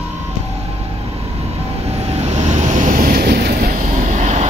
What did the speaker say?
(no speech)